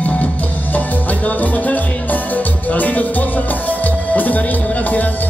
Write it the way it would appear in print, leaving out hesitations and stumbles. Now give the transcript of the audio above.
Ahí te va, compa Charlie. Para ti, tu esposa. Mucho cariño, gracias.